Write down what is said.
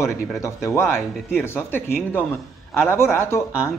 Di Breath of the Wild e Tears of the Kingdom, ha lavorato anche